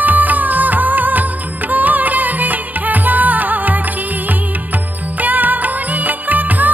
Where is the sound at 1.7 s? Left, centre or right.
Right.